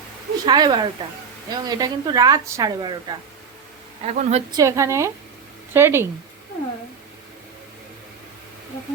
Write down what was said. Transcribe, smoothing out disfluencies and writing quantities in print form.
12:30, এবং এটা কিন্তু রাত 12:30। এখন হচ্ছে এখানে থ্রেডিং।